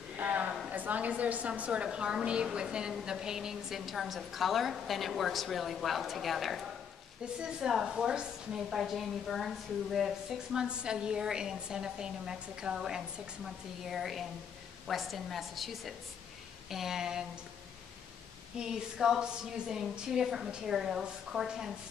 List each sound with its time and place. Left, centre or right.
0.2 s a sound: centre
0.7 s a woman's voice: centre
18.6 s a woman's voice: centre